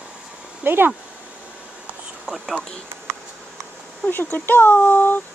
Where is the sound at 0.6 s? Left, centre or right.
Right.